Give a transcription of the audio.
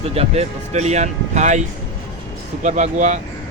জাতের অস্ট্রেলিয়ান, থাই, সুপার বাগুয়া।